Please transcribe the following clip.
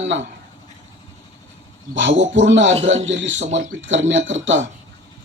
भावपूर्ण आदरांजली समर्पित करण्याकरता.